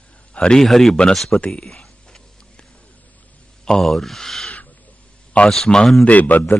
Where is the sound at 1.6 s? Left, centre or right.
Centre.